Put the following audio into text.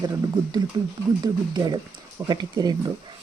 రెండు గుద్దులు గుద్దాడు. ఒకటికి రెండు.